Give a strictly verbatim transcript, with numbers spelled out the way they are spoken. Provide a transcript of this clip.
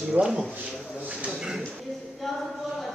Var mı?